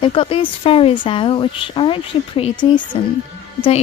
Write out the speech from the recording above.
They've got these ferries out, which are actually pretty decent. I don't